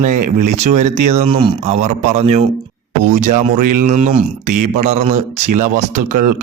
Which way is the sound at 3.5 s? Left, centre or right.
Right.